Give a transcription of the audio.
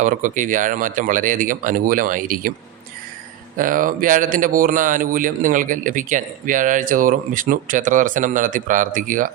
അവർക്കൊക്കെ ഈ വ്യാഴമാറ്റം വളരെയധികം അനുകൂലമായിരിക്കും. വ്യാഴത്തിന്റെ പൂർണ്ണ ആനുകൂല്യം നിങ്ങൾക്ക് ലഭിക്കാൻ വ്യാഴാഴ്ച തോറും വിഷ്ണു ക്ഷേത്ര ദർശനം നടത്തി പ്രാർത്ഥിക്കുക.